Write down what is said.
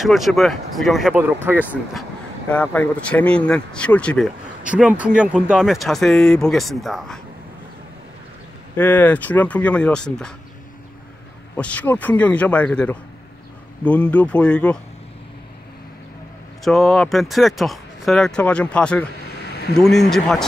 시골집을 구경해 보도록 하겠습니다. 약간 이것도 재미있는 시골집이에요. 주변 풍경 본 다음에 자세히 보겠습니다. 예, 주변 풍경은 이렇습니다. 뭐 시골 풍경이죠, 말 그대로. 논도 보이고, 저 앞엔 트랙터가 지금 밭을, 논인지 밭.